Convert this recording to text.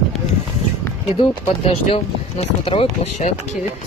Иду под дождем на смотровой площадке.